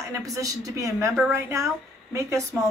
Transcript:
In a position to be a member right now, make a small